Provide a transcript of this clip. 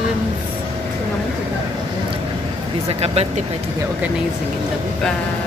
There's like a birthday party they're organizing in the